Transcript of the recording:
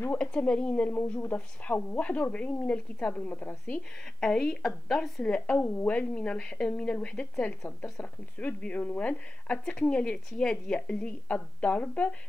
التمارين الموجودة في صفحة 41 من الكتاب المدرسي، أي الدرس الأول من الوحدة الثالثة، الدرس رقم 9 بعنوان التقنية الاعتيادية للضرب.